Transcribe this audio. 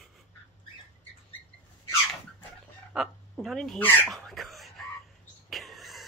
Oh, not in here. Oh my god.